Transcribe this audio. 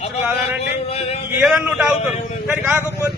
కాదనండి, ఏదన్నా ఆగుతారు. కానీ కాకపోతే.